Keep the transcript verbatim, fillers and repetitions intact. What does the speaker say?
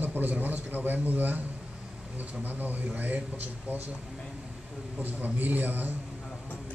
Por los hermanos que no vemos, ¿verdad? Por nuestro hermano Israel, por su esposa, por su familia, ¿verdad?